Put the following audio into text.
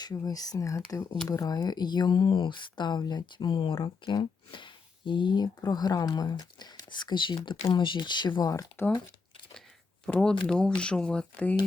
Весь негатив убираю. Йому ставлять мороки і програми. Скажіть, допоможіть, чи варто продовжувати?